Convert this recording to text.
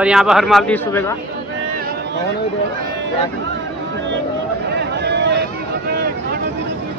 और यहाँ पर हर माल 30 रुपये का।